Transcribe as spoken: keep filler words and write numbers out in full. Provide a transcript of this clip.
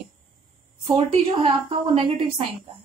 Forty जो है आपका वो नेगेटिव साइन का है।